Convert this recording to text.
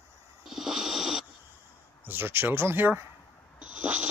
Is there children here?